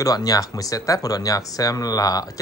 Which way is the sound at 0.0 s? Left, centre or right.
Left.